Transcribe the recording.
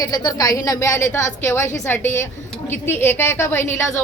घेतले तर काही न मिळाले, तर आज KYCसाठी किती एका एका बहिणीला.